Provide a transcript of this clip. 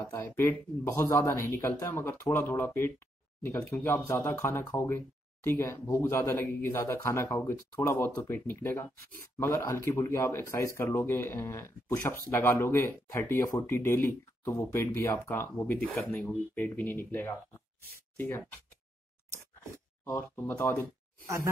है। पेट बहुत ज़्यादा नहीं निकलता है, मगर थोड़ा थोड़ा पेट निकल, क्योंकि आप ज़्यादा खाना खाओगे, ठीक है, भूख ज़्यादा लगेगी, ज़्यादा खाना खाओगे तो थोड़ा बहुत तो पेट निकलेगा। मगर हल्की फुल्की आप एक्सरसाइज कर लोगे, पुशअप्स लगा लोगे 30 या 40 डेली, तो वो पेट भी आपका, वो भी दिक्कत नहीं होगी, पेट भी नहीं निकलेगा आपका, ठीक है। और तुम बताओ आदिल।